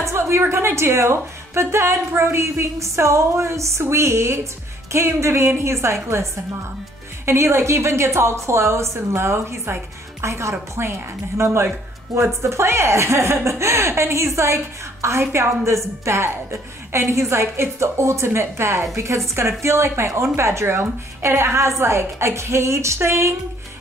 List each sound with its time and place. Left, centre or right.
0.0 s a woman's voice: right